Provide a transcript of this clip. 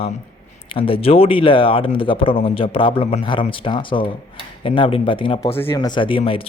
அந்த ஜோடியில் ஆடினதுக்கப்புறம் கொஞ்சம் ப்ராப்ளம் பண்ண ஆரம்பிச்சிட்டான். ஸோ என்ன அப்படின்னு பார்த்தீங்கன்னா பொசசிவ்னஸ் அதிகமாகிடுச்சு.